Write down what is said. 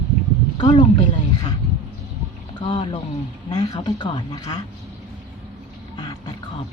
ก็ลงไปเลยค่ะ ก็ลงหน้าเขาไปก่อนนะคะ ตัดขอบ